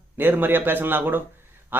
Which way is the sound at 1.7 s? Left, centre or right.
Right.